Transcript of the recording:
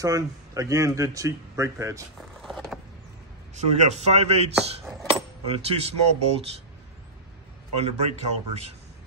Again, did cheap brake pads. So we got 5/8 on the two small bolts on the brake calipers.